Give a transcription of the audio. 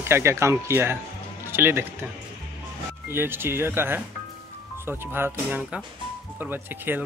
क्या क्या काम किया है, तो चलिए देखते हैं। ये एक्सटीरियर का है स्वच्छ भारत अभियान का। ऊपर बच्चे खेल।